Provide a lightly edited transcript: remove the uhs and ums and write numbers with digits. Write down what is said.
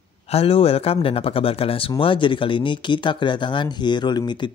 Halo, welcome dan apa kabar kalian semua? Jadi kali ini kita kedatangan Hero Limited.